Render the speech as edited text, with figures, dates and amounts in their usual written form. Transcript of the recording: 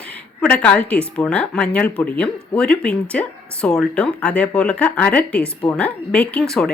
ഇവിടെ 1/4 ടീസ്പൂണ് മഞ്ഞൾപ്പൊടിയും 1 pinch സോൾട്ടും അതേപോലൊക്കെ 1/2 teaspoon baking soda.